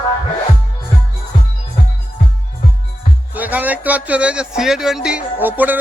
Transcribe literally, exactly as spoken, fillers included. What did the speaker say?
তো এখানে দেখতে পাচ্ছ রয়েছে সিএ টোয়েন্টি, ওপরে।